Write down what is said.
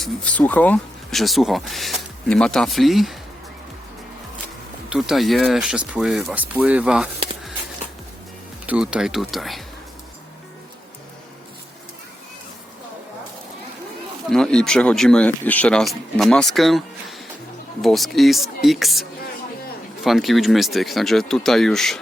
W sucho, że sucho. Nie ma tafli. Tutaj jeszcze spływa, spływa. Tutaj, tutaj. No i przechodzimy jeszcze raz na maskę. Wosk X Funky Witch Mystic. Także tutaj już.